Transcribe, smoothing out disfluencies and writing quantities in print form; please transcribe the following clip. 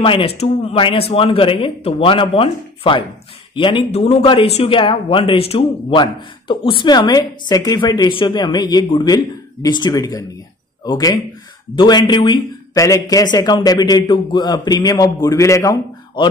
Minus 2 minus 1 करेंगे तो 1/5, यानी दोनों का रेशियो क्या आया 1:1। तो उसमें हमें सेक्रीफाइड रेशियो में हमें ये गुडविल डिस्ट्रीब्यूट करनी है। ओके, दो एंट्री हुई, पहले cash account debited to premium of goodwill account और